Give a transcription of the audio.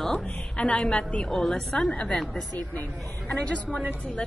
And I'm at the Ola Sun event this evening. And I just wanted to let